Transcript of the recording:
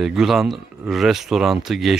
Gülhan Restorantı.